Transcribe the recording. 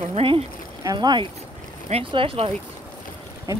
Rent and lights. Rent slash lights. And